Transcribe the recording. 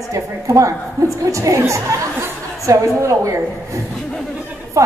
Different. Come on, let's go change. So it was a little weird. Fun.